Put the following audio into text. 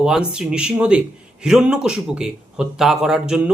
ভগবান শ্রী নৃসিংহদেব হিরণ্যকশিপুকে হত্যা করার জন্য।